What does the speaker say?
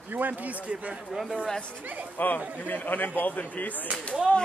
UN peacekeeper, you're under arrest. Oh, you mean uninvolved in peace?